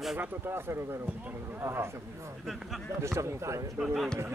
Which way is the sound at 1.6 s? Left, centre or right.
Right.